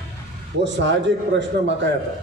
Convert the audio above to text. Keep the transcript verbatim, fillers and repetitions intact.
हो साहजीक प्रश्न म्हाका येता.